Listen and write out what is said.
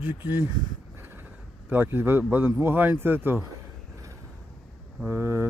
Dziki. To jakieś będą dmuchańce, to.